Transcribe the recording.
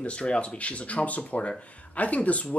The story out to be. She's a Trump supporter. I think this would.